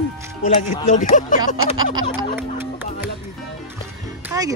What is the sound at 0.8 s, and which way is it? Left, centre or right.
Speech, left.